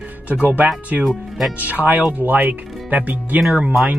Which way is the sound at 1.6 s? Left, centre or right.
Right.